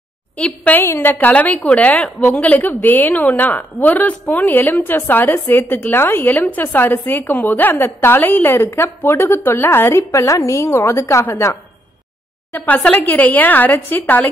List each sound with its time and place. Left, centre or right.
0.4 s a woman's voice: centre
12.5 s a woman's voice: left